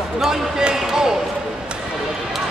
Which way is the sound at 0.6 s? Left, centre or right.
Centre.